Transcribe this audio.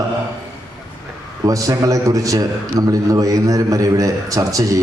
വശങ്ങളെക്കുറിച്ച് നമ്മൾ ഇന്ന് വൈകുന്നേരം വരെ ഇവിടെ ചർച്ച ചെയ്യും.